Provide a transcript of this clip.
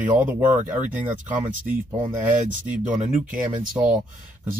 All the work, everything that's coming, Steve pulling the head, Steve doing a new cam install, because